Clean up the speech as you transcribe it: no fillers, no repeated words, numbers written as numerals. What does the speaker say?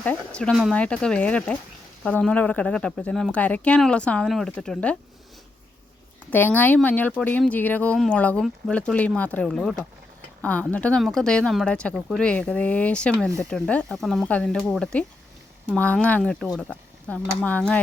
ഇച്ചിരി നന്നായിട്ടൊക്കെ വേകട്ടെ. അപ്പോൾ അതൊന്നുകൂടെ അവിടെ കിടക്കട്ടെ. അപ്പോഴത്തേനും നമുക്ക് അരയ്ക്കാനുള്ള സാധനം എടുത്തിട്ടുണ്ട്. തേങ്ങായും മഞ്ഞൾപ്പൊടിയും ജീരകവും മുളകും വെളുത്തുള്ളിയും മാത്രമേ ഉള്ളൂ കേട്ടോ. എന്നിട്ട് നമുക്ക് ദേ നമ്മുടെ ചക്കക്കുരു ഏകദേശം വെന്തിട്ടുണ്ട്. അപ്പോൾ നമുക്കതിന്റെ കൂട്ടത്തിൽ മാങ്ങ അങ്ങ് ഇട്ട് കൊടുക്കാം. നമ്മുടെ മാങ്ങ.